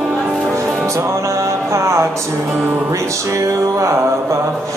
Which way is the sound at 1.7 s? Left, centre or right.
Right.